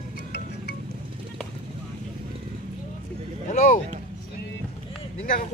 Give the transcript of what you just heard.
Hello. Ningga.